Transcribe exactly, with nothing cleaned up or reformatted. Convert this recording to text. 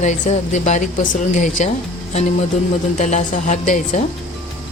करायचं, अगदी बारीक पसरून घ्यायच्या आणि मधून मधून त्याला असा हात द्यायचा.